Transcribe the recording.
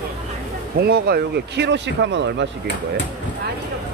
홍어가 여기 키로씩 하면 얼마씩인 거예요?